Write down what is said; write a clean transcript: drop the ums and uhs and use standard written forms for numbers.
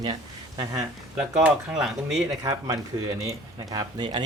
เนี่ยนะฮะแล้วก็ข้างหลังตรงนี้นะครับมันคืออันนี้นะครับนี่อันนี้